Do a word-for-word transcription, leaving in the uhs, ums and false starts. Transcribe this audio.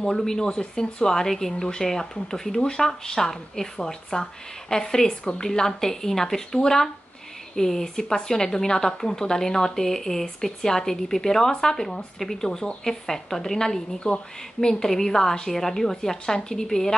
Luminoso e sensuale che induce appunto fiducia, charme e forza. È fresco, brillante in apertura e Si Passione è dominato appunto dalle note eh, speziate di pepe rosa per uno strepitoso effetto adrenalinico, mentre vivaci e radiosi accenti di pera.